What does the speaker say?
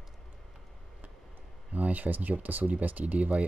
Ja, ich weiß nicht, ob das so die beste Idee war,